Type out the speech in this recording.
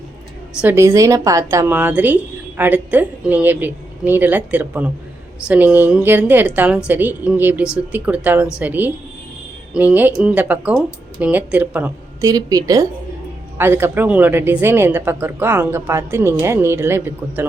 So டிசைனை பார்த்த மாதிரி அடுத்து நீங்கள் இப்படி நீடில் திருப்பணும். ஸோ நீங்கள் இங்கேருந்து எடுத்தாலும் சரி, இங்கே இப்படி சுற்றி கொடுத்தாலும் சரி, நீங்கள் இந்த பக்கம் நீங்கள் திருப்பணும். திருப்பிட்டு அதுக்கப்புறம் உங்களோட டிசைன் எந்த பக்கம் இருக்கோ அங்கே பார்த்து நீங்கள் நீடில் இப்படி குத்தணும்.